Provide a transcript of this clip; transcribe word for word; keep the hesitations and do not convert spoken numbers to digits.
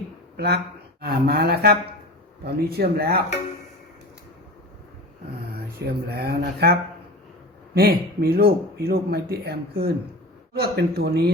ปลั๊กอ่ามาแล้วครับ ตอนนี้เชื่อมแล้ว อ่าเชื่อมแล้วนะครับ นี่มีรูปมีรูป Mighty Amp ขึ้น เลือกเป็นตัวนี้